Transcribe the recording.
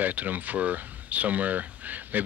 Them for somewhere maybe.